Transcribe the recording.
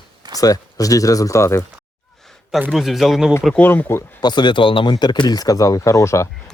Все, ждіть результатів. Так, друзі, взяли нову прикормку. Посоветували нам Інтеркріль, сказали, хороша.